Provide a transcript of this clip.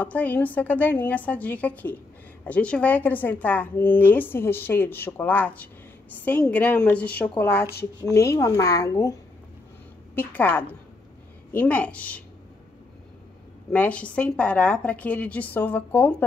Anota aí no seu caderninho essa dica aqui. A gente vai acrescentar nesse recheio de chocolate 100 gramas de chocolate meio amargo picado e mexe. Mexe sem parar para que ele dissolva completamente.